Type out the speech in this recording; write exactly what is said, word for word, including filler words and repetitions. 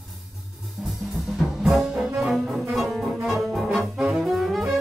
(no speech)